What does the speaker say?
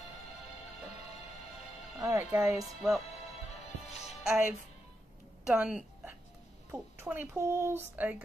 Alright guys, well, I've done 20 pulls. I